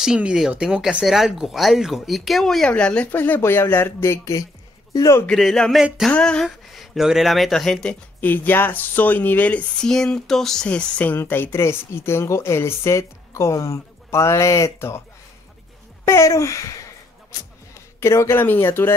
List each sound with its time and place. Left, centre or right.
0.0 s speech: centre
2.7 s speech: left
3.2 s speech: left
5.7 s speech: centre
6.1 s speech: centre
6.4 s speech: centre
8.2 s speech: left
9.8 s speech: centre
10.7 s speech: left
11.1 s speech: left
11.5 s speech: left
16.1 s speech: left
18.0 s speech: left
18.4 s speech: left